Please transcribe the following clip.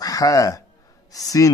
Ha, sin.